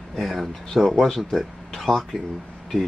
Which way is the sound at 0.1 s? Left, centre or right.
Centre.